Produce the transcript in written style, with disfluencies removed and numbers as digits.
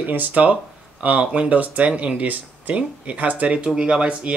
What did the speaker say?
Install Windows 10 in this thing. It has 32 gigabytes.